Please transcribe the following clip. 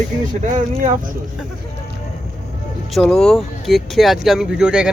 সেটা নিয়ে আফসোস। চলো কেক খেয়ে আজকে আমি ভিডিওটা এখানে।